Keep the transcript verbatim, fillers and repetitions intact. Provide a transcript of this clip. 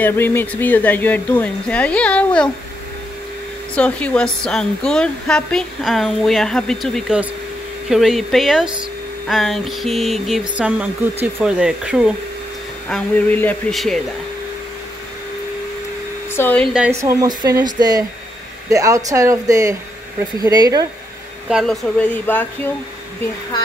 Remix video that you are doing. So, yeah, I will. So he was um, good, happy, and we are happy too because he already paid us and he gives some good tip for the crew, and we really appreciate that. So Hilda is almost finished the the outside of the refrigerator. Carlos already vacuumed behind.